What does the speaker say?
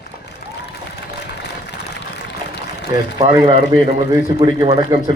S, பாருங்கள், அருமை. நமது தேசிய கொடிக்கு வணக்கம்.